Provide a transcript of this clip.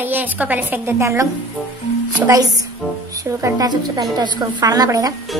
ये इसको पहले फेंक देते हैं हम लोग। सो गाइस शुरू करते हैं। सबसे पहले तो इसको फाड़ना पड़ेगा।